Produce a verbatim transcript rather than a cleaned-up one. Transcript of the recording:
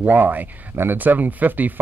Y. Then at seven fifty-five.